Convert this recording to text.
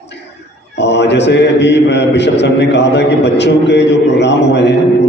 जैसे अभी bishop sir ने कहा था कि बच्चों के जो प्रोग्राम हुए हैं।